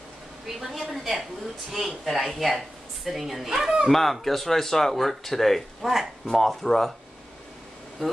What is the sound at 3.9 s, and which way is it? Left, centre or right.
Speech, centre.